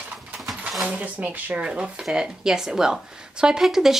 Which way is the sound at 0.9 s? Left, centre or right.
Right.